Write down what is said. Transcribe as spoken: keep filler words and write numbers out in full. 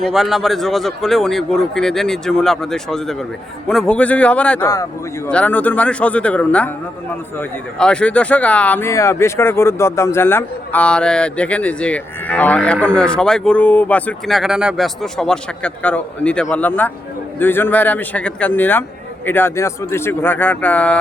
Mobile নাম্বারে যোগাযোগ করলে উনি গরু কিনে দেন, ন্যায্য মূল্যে আপনাদের সহযোগিতা করবে। কোনো ভোগযোগী হবে না তো? না, ভোগযোগী হবে। যারা নতুন মানুষ সহযোগিতা করবেন না? নতুন মানুষ সহযোগিতা। আহ, সেই দর্শক, আহ, আমি আহ, বেশ করে গরুর দরদাম জানলাম। আর আহ, দেখেন যে আহ, এখন সবাই গরু বাছুর কেনাকাটা না ব্যস্ত, সবার সাক্ষাৎকার নিতে পারলাম না। দুইজন ভাইয়ের আমি সাক্ষাৎকার নিলাম। এটা দিনাজপুর ডিস্ট্রিক্ট ঘোড়াঘাট।